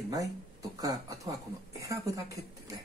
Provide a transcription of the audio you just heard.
枚とか、あとはこの選ぶだけっていうね。